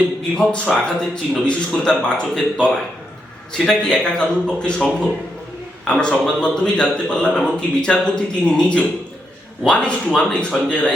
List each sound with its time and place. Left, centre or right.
0.3 s a man's voice: centre
5.9 s a man's voice: centre